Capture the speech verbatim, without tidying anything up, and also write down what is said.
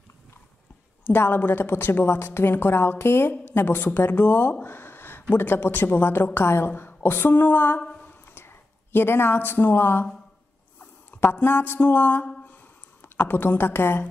Dále budete potřebovat twin korálky nebo super duo. Budete potřebovat rocaille osm nula, jedenáct nula, patnáct nula a potom také.